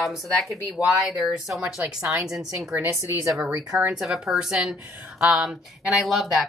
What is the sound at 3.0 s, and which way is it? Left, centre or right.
Speech, right.